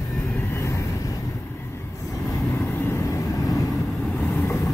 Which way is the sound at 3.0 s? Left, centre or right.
Left.